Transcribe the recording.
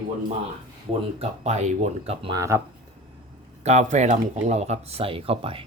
วนมาวนกลับไปวนกลับมาครับ กาแฟดำของเราครับใส่เข้าไป